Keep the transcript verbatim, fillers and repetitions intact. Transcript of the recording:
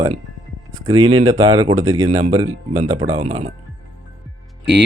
സ്ക്രീനിന്റെ താഴെ കൊടുത്തിരിക്കുന്ന നമ്പറിൽ ബന്ധപ്പെടാവുന്നതാണ്. ഈ.